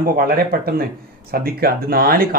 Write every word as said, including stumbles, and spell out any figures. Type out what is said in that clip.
വളരെ പെട്ടെന്ന് ശ്രദ്ധിക്കുക. അത് നാല്.